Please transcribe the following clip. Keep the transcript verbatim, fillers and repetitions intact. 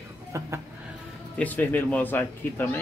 Tem esse vermelho mosaico aqui também.